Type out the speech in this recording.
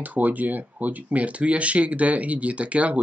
Hogy miért hülyeség, de higgyétek el, hogy